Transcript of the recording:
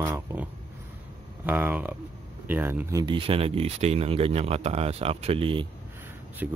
Ako. Yan, hindi siya nag-stay ng ganyang kataas. Actually, siguro.